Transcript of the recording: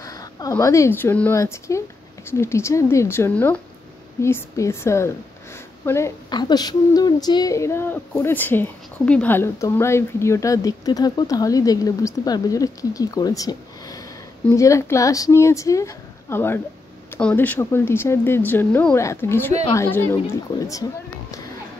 আমাদের জন্য আজকে অ্যাকচুয়ালি টিচারদের জন্য স্পেশাল, মানে এত সুন্দর যে এরা করেছে, খুবই ভালো। তোমরা এই ভিডিওটা দেখতে থাকো, তাহলেই দেখলে বুঝতে পারবে যে ওরা কী কী করেছে। নিজেরা ক্লাস নিয়েছে, আবার আমাদের সকল টিচারদের জন্য ওরা এত কিছু আয়োজন অবধি করেছে।